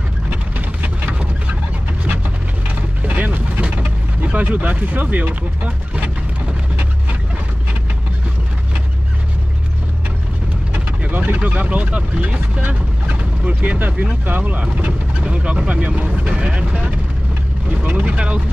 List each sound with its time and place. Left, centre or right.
0.3 s vehicle: right
3.1 s vehicle: right
3.7 s speech: right
10.7 s speech: right